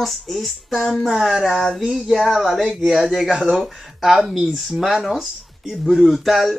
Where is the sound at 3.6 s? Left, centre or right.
Centre.